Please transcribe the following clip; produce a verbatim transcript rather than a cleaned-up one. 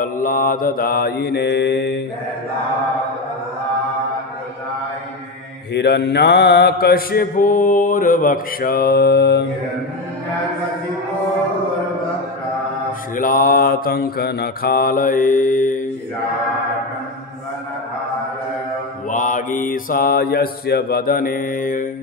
प्रह्लाददायिने हिरण्यकशिपुर्वक्ष शिलातङ्कनखालये वागीसा यस्य वदने।